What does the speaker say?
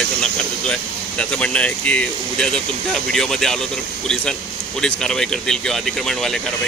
नकार देतो आहे. त्याचं म्हणणं आहे की उद्या जर तुमच्या व्हिडिओमध्ये आलो तर पोलीस कारवाई करतील किंवा अतिक्रमणवाले कारवाई.